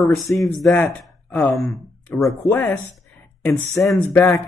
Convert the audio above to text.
Receives that request and sends back